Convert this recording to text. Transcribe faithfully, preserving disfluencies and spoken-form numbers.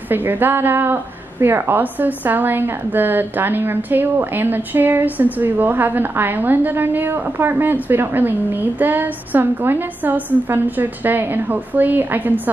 Figure that out. We are also selling the dining room table and the chairs since we will have an island in our new apartment, so we don't really need this. So I'm going to sell some furniture today and hopefully I can sell